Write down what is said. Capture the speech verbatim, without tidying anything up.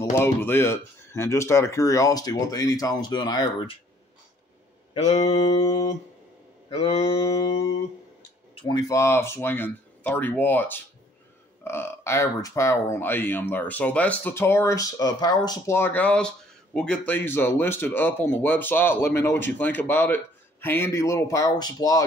The load with it. And just out of curiosity, what the Anytone's doing average. Hello, hello, twenty-five swinging, thirty watts uh, average power on A M there. So that's the Taurus uh, power supply, guys. We'll get these uh, listed up on the website. Let me know what you think about it. Handy little power supply.